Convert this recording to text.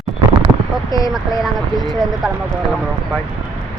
Okay மக்களே, நாங்கள் பீச்லேருந்து கிளம்ப போகிறோம். கிளம்புறோம். பாய்.